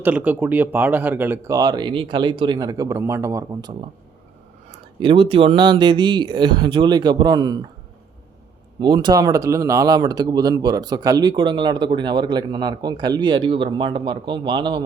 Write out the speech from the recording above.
இருக்கக்கூடிய பாடகர்களுக்கு or any கலைத்துறையினருக்கு பிரம்மாண்டமாக இருக்கும்னு சொல்லலாம். 21ஆம் தேதி ஜூலைக்கு அப்புறம் 3ஆம் இடத்துலேருந்து 4ஆம் இடத்துக்கு புதன் போகிறார். ஸோ கல்விக்கூடங்கள் நடத்தக்கூடிய நபர்களுக்கு நல்லா இருக்கும். கல்வி அறிவு பிரம்மாண்டமாக இருக்கும். மாணவ